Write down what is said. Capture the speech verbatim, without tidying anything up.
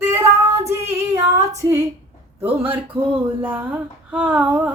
রাজি আছে তোমার খোলা হাওয়া।